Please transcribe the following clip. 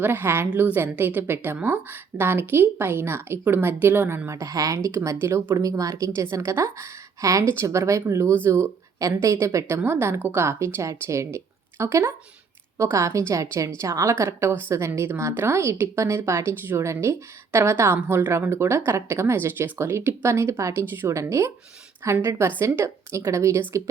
Hand loose ఎంతైతే పెట్టామో దానికి పైన ఇప్పుడు మధ్యలోనమాట, హ్యాండ్కి మధ్యలో ఇప్పుడు మీకు మార్కింగ్ చేశాను కదా, హ్యాండ్ చివరి వైపు లూజు ఎంతైతే పెట్టామో దానికి ఒక half inch add చేయండి. ఓకేనా? ఒక half inch add చేయండి. చాలా కరెక్ట్గా వస్తుందండి ఇది మాత్రం. ఈ టిప్ అనేది పాటించి చూడండి. తర్వాత arm hole round కూడా కరెక్ట్గా మెజర్ చేసుకోవాలి. ఈ టిప్ అనేది పాటించి చూడండి 100%. ఇక్కడ వీడియో స్కిప్.